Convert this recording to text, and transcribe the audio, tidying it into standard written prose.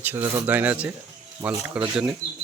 ছেলেরা সব দাঁড়িয়ে আছে মাল লোড করার জন্যে।